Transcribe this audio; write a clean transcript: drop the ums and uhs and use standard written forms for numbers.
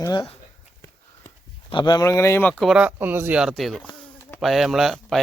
അപ്പോൾ നമ്മളിങ്ങനെ ഈ മക്ബറ ഒന്ന് സിയാറത്ത് ചെയ്തു. നമ്മളെ പഴയ.